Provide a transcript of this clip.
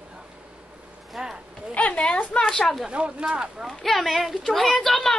God damn. Hey, man, that's my shotgun. No, it's not, bro. Yeah, man, get your hands off my